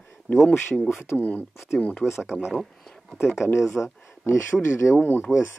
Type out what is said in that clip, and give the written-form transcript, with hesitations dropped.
Niwo mushinga ufitiye umuntu wese akamaro. Guteka neza ni ishuri rireba umuntu wese.